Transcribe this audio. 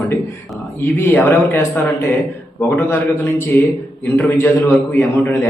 ఇవి ఎవరెవరికి వేస్తారంటే 1వ తరగతి నుంచి ఇంటర్ విద్యార్థుల వరకు ఈ అమౌంట్ అనేది.